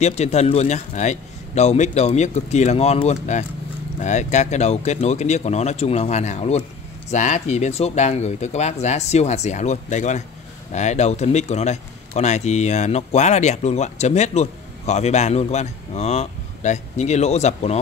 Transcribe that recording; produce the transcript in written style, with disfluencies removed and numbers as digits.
Tiếp trên thân luôn nhá. Đấy, đầu mic đầu miếc cực kỳ là ngon luôn. Đây. Đấy, các cái đầu kết nối cái niếc của nó nói chung là hoàn hảo luôn. Giá thì bên shop đang gửi tới các bác giá siêu hạt rẻ luôn. Đây các bác này. Đấy, đầu thân mic của nó đây. Con này thì nó quá là đẹp luôn các bạn, chấm hết luôn, khỏi về bàn luôn các bạn này. Đó. Đây, những cái lỗ dập của nó.